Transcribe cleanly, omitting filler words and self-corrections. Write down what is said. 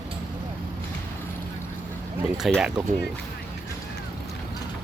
เบิ่งขยะก็ฮู้